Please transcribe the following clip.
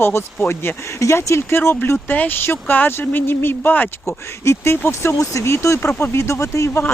Господнє. Я тільки роблю те, що каже мені мій батько, іти по всьому світу і проповідувати Івана.